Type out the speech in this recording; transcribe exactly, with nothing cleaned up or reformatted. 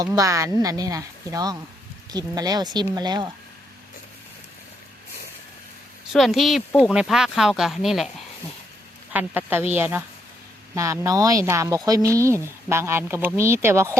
มหวานอันนี้นะพี่น้องกินมาแล้วชิมมาแล้ว ส่วนที่ปลูกในภาคเฮากะนี่แหละนี่ พันธุ์ปัตตาเวียเนาะ น้ำน้อยน้ำบ่ค่อยมีนี่บางอันก็บ่มีแต่ว่า